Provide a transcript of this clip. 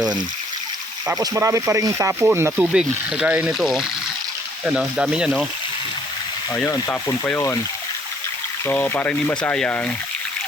Yun. Tapos marami pa ring tapon na tubig. Kagaya nito, oh. Ano, dami niya, no? Ayun, tapon pa yon. So, para hindi masayang,